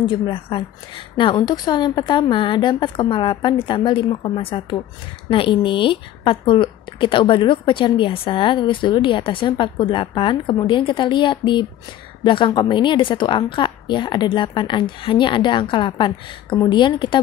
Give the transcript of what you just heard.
Jumlahkan. Nah, untuk soal yang pertama ada 4,8 ditambah 5,1. Nah, ini 40, kita ubah dulu ke pecahan biasa, tulis dulu di atasnya 48, kemudian kita lihat di belakang koma ini ada satu angka ya, ada 8, hanya ada angka 8. Kemudian kita